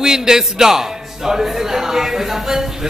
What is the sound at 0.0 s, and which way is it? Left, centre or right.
A man's voice, centre.